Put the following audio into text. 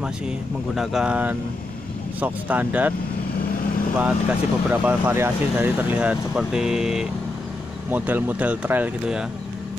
Masih menggunakan shock standar, cuma dikasih beberapa variasi jadi terlihat seperti model-model trail gitu ya.